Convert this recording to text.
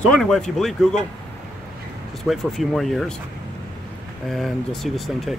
So anyway, if you believe Google, just wait for a few more years and you'll see this thing take